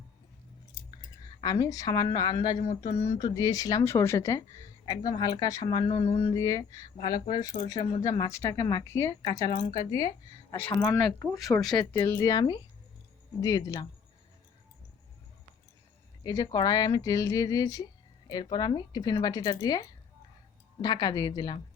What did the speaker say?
আমি সামান্য আন্দাজ মতো নুন তো দিয়েছিলাম সর্ষেতে, একদম হালকা সামান্য নুন দিয়ে ভালো করে সর্ষের মধ্যে মাছটাকে মাখিয়ে কাঁচা লঙ্কা দিয়ে আর সামান্য একটু সর্ষের তেল দিয়ে আমি দিয়ে দিলাম। এই যে কড়াই আমি তেল দিয়ে দিয়েছি, এরপর আমি টিফিন বাটিটা দিয়ে ঢাকা দিয়ে দিলাম।